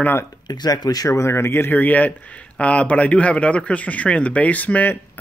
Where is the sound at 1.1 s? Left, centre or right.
Left.